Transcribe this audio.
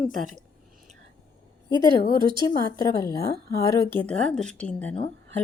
ತಿಂತಾರೆ. ಇದರ ರುಚಿ ಮಾತ್ರವಲ್ಲ, ಆರೋಗ್ಯದ ದೃಷ್ಟಿಯಿಂದನೂ.